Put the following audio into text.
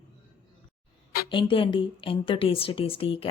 ఇంతే అండి, ఎంతో టేస్టీ టేస్టీ.